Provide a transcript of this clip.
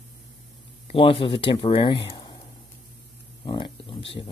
Life of a temporary. Alright, let me see if